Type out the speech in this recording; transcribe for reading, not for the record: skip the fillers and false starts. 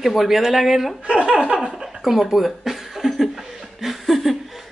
Que volvió de la guerra como pudo.